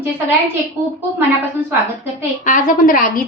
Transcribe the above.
तुमचे सगळ्यांचे खूप खूप मनापासून स्वागत करते. आज आपण रागी.